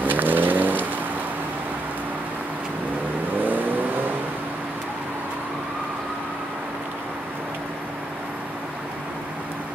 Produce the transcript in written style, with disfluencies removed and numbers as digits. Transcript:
(no speech)